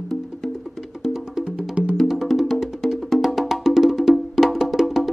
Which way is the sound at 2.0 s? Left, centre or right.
Centre.